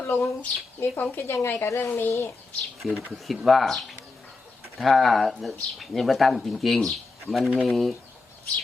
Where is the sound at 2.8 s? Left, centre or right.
Centre.